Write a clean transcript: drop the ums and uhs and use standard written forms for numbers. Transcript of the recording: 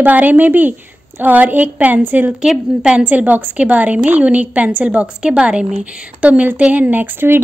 बारे में भी और एक पेंसिल बॉक्स के बारे में, unique pencil box के बारे में। तो मिलते हैं नेक्स्ट वीडियो।